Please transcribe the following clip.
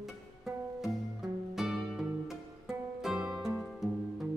(no speech)